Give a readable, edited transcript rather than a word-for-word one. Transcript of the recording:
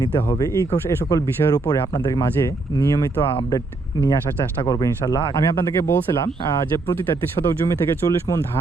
নিতে হবে, এই সকল বিষয়ের উপরে আপনাদের মাঝে নিয়মিত আপডেট নিয়ে আসার চেষ্টা করবো ইনশাল্লাহ। আমি আপনাদেরকে বলছিলাম যে প্রতি 33 শতক জমি থেকে 40 মণ ধান।